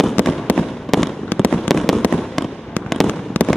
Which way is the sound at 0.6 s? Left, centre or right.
Centre.